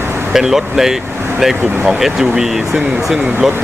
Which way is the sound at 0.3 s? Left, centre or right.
Centre.